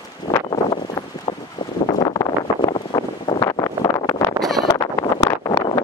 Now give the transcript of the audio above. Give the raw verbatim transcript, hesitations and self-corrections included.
(no speech)